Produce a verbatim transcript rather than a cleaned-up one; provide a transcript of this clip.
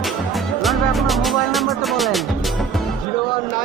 রনি ভাই, আপনার মোবাইল নাম্বারটা বলেন। Zero one nine.